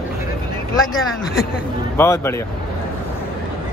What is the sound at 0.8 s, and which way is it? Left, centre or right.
Speech, centre.